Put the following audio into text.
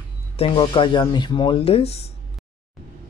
Tengo acá ya mis moldes.